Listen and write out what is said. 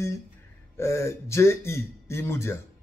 J.E. Imudia.